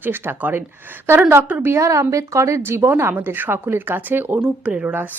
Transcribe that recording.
চেষ্টা করেন, কারণ ডক্টর বি.আর. আম্বেদকরের জীবন আমাদের সকলের কাছে অনুপ্রেরণা।